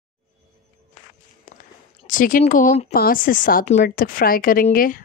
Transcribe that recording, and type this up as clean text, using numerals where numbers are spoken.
Chicken को हम 5 से 7 मिनट तक फ्राई करेंगे।